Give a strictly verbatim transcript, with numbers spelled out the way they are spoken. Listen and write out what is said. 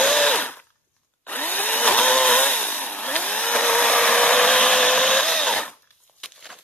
(no speech)